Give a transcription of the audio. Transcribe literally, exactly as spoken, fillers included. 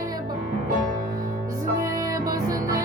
З неба, з неба.